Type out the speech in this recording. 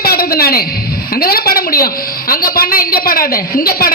பாடுறது நானு? அங்கதானே பாட முடியும். அங்க பாடினா இங்க பாடாத, இங்க பாட.